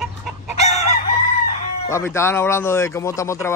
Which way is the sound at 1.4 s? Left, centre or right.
Centre.